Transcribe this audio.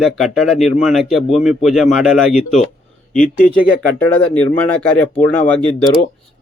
ಕಟ್ಟಡ ನಿರ್ಮಾಣಕ್ಕೆ ಭೂಮಿ ಪೂಜೆ ಮಾಡಲಾಗಿತ್ತು. ಇತ್ತೀಚೆಗೆ ಕಟ್ಟಡದ ನಿರ್ಮಾಣ ಕಾರ್ಯ ಪೂರ್ಣವಾಗಿದ್ದರೂ.